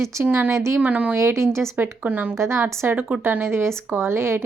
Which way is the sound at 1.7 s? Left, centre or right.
Right.